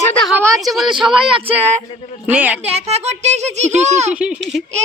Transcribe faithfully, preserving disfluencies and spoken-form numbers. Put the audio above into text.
সাথে হাওয়া আছে বলে সবাই আছে। নে। দেখা করতে এসেছি গো।